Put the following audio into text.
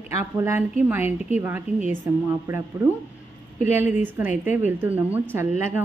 ఆ పొలానికి మా ఇంటికి వాకింగ్ చేస్తాము అప్పుడప్పుడు. పిల్లల్ని తీసుకుని అయితే వెళ్తున్నాము. చల్లగా.